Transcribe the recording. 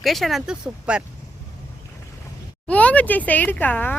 Location ಅಂತೂ super. ಹೋಗು ಜೈ ಸೈಡ್ಕ.